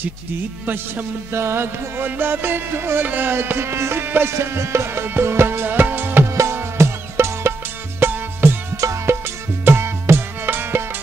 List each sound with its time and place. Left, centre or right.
1.3 s music: right